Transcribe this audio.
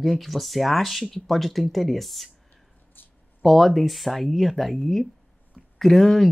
Alguém que você ache que pode ter interesse. Podem sair daí grandes.